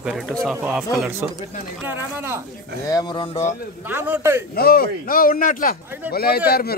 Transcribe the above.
Rate half colours. ఏం రెండు no ఉన్నట్ల భలే అవుతారు మీరు.